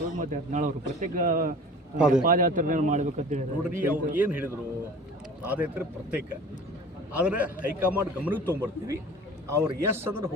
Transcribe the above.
ಮತ್ತೆ ಯತ್ನಾಳ್ ಅವರು ಪ್ರತ್ಯೇಕ ಪಾದಯಾತ್ರೆ ಮಾಡ್ಬೇಕಂತ ಹೇಳಿದ್ದಾರೆ. ನೋಡ್ರಿ, ಅವ್ರು ಏನು ಹೇಳಿದ್ರು, ಪಾದಯಾತ್ರೆ ಪ್ರತ್ಯೇಕ, ಆದರೆ ಹೈಕಮಾಂಡ್ ಗಮನಕ್ಕೆ ತೊಗೊಂಬರ್ತೀವಿ. ಅವ್ರು ಎಸ್ ಅಂದ್ರೆ.